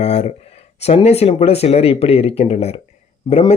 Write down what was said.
சன்னியாசிலும் கூட சிலர் இப்படி இருக்கின்றனர். பிரம்ம.